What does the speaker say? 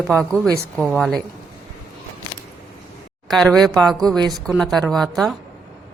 కరివేపాకు వేసుకోవాలి. కరివేపాకు వేసుకున్న తర్వాత.